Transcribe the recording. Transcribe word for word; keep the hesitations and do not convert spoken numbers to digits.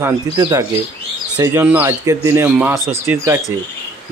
শান্তিতে থাকে, সেই জন্য আজকের দিনে মা ষষ্ঠীর কাছে।